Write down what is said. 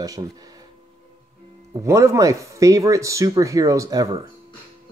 One of my favorite superheroes ever.